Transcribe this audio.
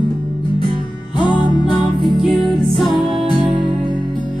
Holding on for you to sign.